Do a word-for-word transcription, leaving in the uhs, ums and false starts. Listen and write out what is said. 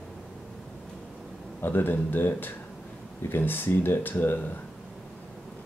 Other than that, you can see that uh,